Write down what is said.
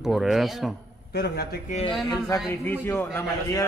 Por eso. Pero fíjate que el sacrificio, la mayoría.